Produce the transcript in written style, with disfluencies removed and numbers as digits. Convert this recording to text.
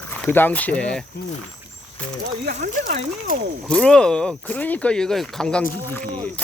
그 당시에. 와, 이게 한 개가 아니네요. 그러니까 얘가 관광지지.